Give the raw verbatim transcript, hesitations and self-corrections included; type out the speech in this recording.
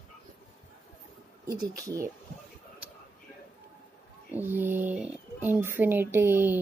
ये देखिए, ये इन्फिनिटी।